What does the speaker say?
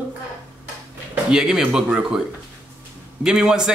Yeah, give me a book real quick. Give me 1 second.